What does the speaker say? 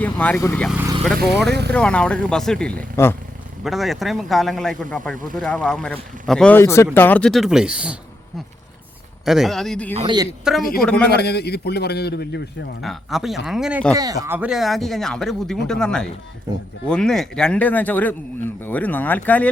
മാറിക്കൊണ്ടിരിക്കുക. ഇവിടെ കോടതി ഉത്തരവാണ്, അവിടെ ഒരു ബസ് കിട്ടിയില്ലേ? ഇവിടെ എത്രയും കാലങ്ങളായിക്കൊണ്ട് ആ പഴുപ്പത്തൂർ ആ ഭാഗം വരെ. അപ്പോൾ it's A targeted place. അതെ. അവിടെ എത്ര കുടുംബങ്ങൾ ഇത് പുള്ളി പറഞ്ഞത് ഒരു വലിയ വിഷയമാണ്. അപ്പൊ അങ്ങനെയൊക്കെ അവരെ ആക്കി കഴിഞ്ഞാൽ അവരെ ബുദ്ധിമുട്ടെന്ന് പറഞ്ഞാൽ ഒന്ന്, രണ്ട് എന്ന് വെച്ചാൽ ഒരു നാൽക്കാലി.